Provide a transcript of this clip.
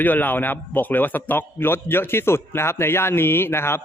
รถยนต์เรานะครับ บอกเลยว่าสต็อกรถเยอะที่สุดนะครับในย่านนี้นะครับ